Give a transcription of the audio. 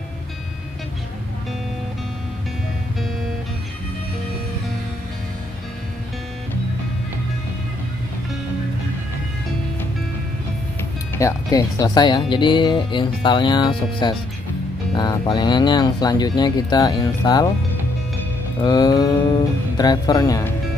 Ya, oke, selesai ya. Jadi installnya sukses. Nah, palingannya yang selanjutnya kita install drivernya.